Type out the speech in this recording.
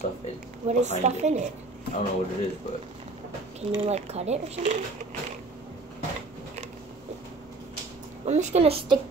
Stuff in. What is stuff in it? I don't know what it is, but... Can you like cut it or something? I'm just gonna stick.